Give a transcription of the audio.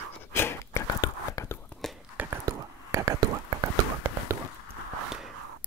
Cacatúa, cacatúa, cacatúa, cacatúa, cacatúa, cacatúa.